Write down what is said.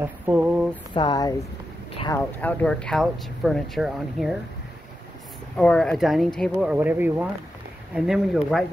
A full-size couch, outdoor couch furniture on here, or a dining table or whatever you want. And then when you go right